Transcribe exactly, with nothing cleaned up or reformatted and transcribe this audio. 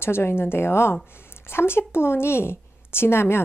맞춰져 있는데요. 삼십 분이 지나면